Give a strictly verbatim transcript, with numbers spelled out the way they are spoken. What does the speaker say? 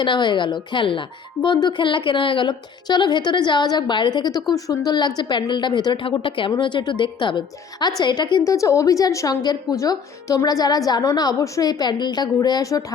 কেনা হয়ে গেল খেলনা, বন্ধু খেলনা কেনা হয়ে গেল। চলো ভেতরে যাওয়া যাক। বাইরে থেকে তো খুব সুন্দর লাগছে প্যান্ডেলটা, ভেতরে ঠাকুরটা কেমন হয়েছে একটু দেখতে হবে। আচ্ছা, এটা কিন্তু হচ্ছে অভিযান সংঘের পুজো। তোমরা যারা জানো না অবশ্যই এই প্যান্ডেলটা ঘুরে আসো।